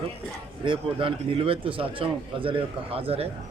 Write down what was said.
రేపు దానికి నిలువెత్తు సాక్ష్యం ప్రజల యొక్క హాజరే.